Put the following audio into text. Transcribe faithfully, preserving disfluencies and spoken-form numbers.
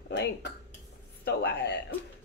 Like, so what?